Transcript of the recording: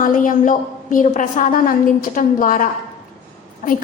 ఆలయంలో మీరు ప్రసాదాన్ని అందించటం ద్వారా.